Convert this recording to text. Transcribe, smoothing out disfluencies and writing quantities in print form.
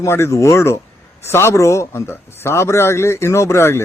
ಮಾಡಿದ ವರ್ಡು ಸಾಬ್ರು ಅಂತ. ಸಾಬ್ರೇ ಆಗಲಿ, ಇನ್ನೊಬ್ಬರೇ ಆಗಲಿ.